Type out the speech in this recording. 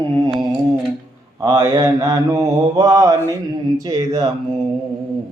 ఆయనను వర్ణించెదము.